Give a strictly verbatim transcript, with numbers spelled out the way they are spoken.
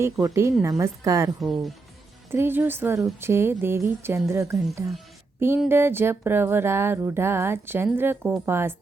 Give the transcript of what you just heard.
કોટી નમસ્કાર હો. ત્રીજું સ્વરૂપ છે દેવી ચંદ્રઘંટા. પિંડ પ્રવરારૂઢા ચંદ્રકોપાસ.